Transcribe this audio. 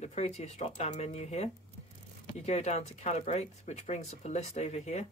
The Proteus drop-down menu here. You go down to calibrate, which brings up a list over here.